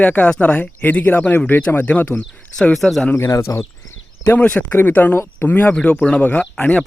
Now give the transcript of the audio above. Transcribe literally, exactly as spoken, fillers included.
काय असणार आहे हे देखील आपण या व्हिडिओच्या माध्यमातून सविस्तर जाणून घेणारच आहोत. त्यामुळे शेतकरी मित्रांनो, तुम्ही हा व्हिडिओ पूर्ण बघा आणि.